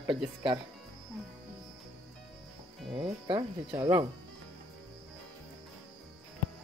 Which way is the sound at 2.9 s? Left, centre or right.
Right.